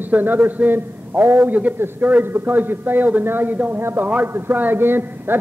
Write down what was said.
To another sin. Oh, you'll get discouraged because you failed and now you don't have the heart to try again. That's